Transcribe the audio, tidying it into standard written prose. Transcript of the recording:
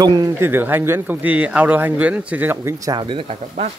Công ty tử Hai Nguyễn, công ty Auto Hai Nguyễn xin trân trọng kính chào đến tất cả các bác.